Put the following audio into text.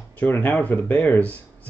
Jordan Howard for the Bears.